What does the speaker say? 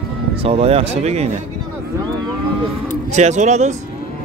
Savdo yaxshi bugun. Nechaga so'radingiz?